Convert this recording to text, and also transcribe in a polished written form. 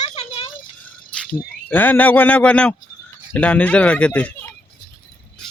হ্যাঁ, নাও গো, নাও গো, নাও, এটা নিজের রাখেতে।